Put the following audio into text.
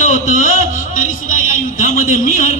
होतं, तरी सुद्धा या युद्धामध्ये मी हरलो.